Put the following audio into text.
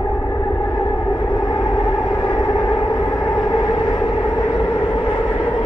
(no speech)